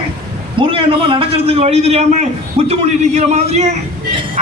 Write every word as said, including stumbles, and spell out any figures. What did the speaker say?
முருகன் என்னமோ நடக்கிறதுக்கு வழி தெரியாம குச்சி மூடி நிற்கிற மாதிரியே.